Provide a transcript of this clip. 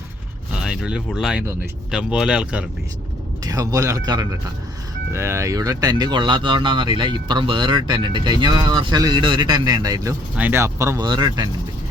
അതിന്റെ ഉള്ളിൽ ഫുള്ളായി തോന്നുന്നു. ഇഷ്ടം പോലെ ആൾക്കാരുണ്ട്, ഇഷ്ടം പോലെ ആൾക്കാരുണ്ട് കേട്ടോ. ഇവിടെ ടെൻറ്റ് കൊള്ളാത്തതുകൊണ്ടാണെന്നറിയില്ല, ഇപ്പുറം വേറൊരു ടെന്റ് ഉണ്ട്. കഴിഞ്ഞ വർഷം ഇവിടെ ഒരു ടെൻറ്റേ ഉണ്ടായിരുന്നു, അതിന്റെ അപ്പുറം വേറൊരു ടെന്റ് ഉണ്ട്.